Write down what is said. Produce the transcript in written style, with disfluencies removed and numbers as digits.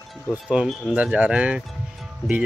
दोस्तों हम अंदर जा रहे हैं। डीजे।